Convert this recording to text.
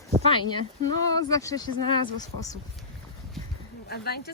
Fajnie, no zawsze się znalazło sposób. Adventure.